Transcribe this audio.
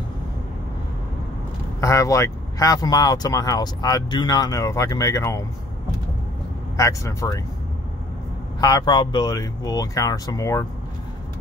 I have like half a mile to my house. I do not know if I can make it home accident free. High probability we'll encounter some more.